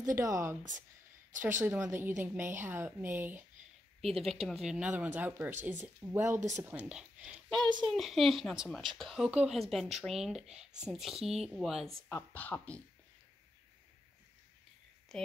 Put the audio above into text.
The dogs, especially the one that you think may be the victim of another one's outburst, is well disciplined. Madison, not so much. Coco has been trained since he was a puppy.